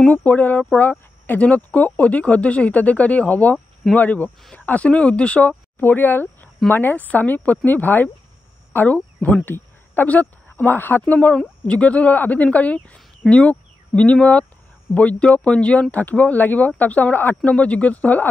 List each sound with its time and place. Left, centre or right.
0.1 s speech: left